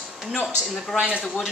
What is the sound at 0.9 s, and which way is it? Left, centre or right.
Speech, right.